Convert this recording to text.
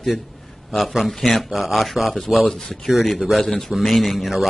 From Camp Ashraf, as well as the security of the residents remaining in Iraq.